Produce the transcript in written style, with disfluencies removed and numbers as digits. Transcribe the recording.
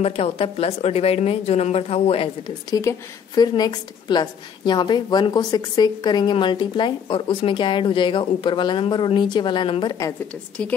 क्या होता है प्लस, और डिवाइड में जो नंबर था वो as it is, ठीक है। फिर नेक्स्ट प्लस, यहाँ पे 1 को 6 से करेंगे मल्टीप्लाई और उसमें क्या ऐड हो जाएगा ऊपर वाला नंबर और नीचे वाला number as it is, ठीक है।